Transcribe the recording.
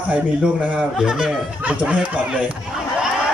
ใครมีลูกนะครับ เดี๋ยวแม่ผมจะไม่ให้กอดเลย